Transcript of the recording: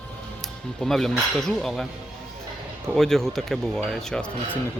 Ну, по меблям не скажу, але по одягу таке буває часто на ціннику.